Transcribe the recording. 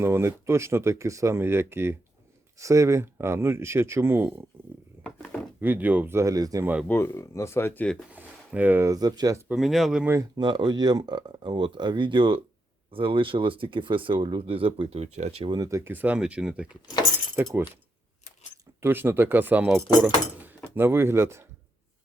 Вони точно такі самі, як і Севі. А, ну ще чому відео взагалі знімаю? Бо на сайті запчасть поміняли ми на OEM, от, а відео залишилось тільки ФСО. Люди запитують, а чи вони такі самі, чи не такі. Так ось, точно така сама опора. На вигляд.